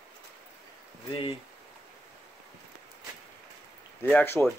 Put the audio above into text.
The actual